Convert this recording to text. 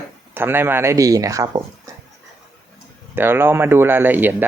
ทำได้มาได้ดีนะครับผม เดี๋ยวเรามาดูรายละเอียด